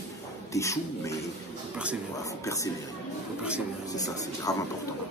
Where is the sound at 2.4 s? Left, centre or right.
Centre.